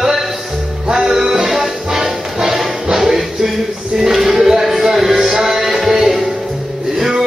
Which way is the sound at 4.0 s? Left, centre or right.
Centre.